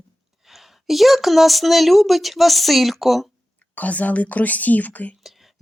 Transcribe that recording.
Як нас не любить Василько, казали кросівки.